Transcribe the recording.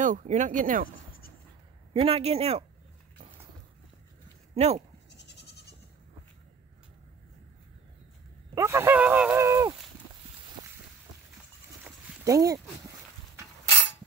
No, you're not getting out. You're not getting out. No. Dang it.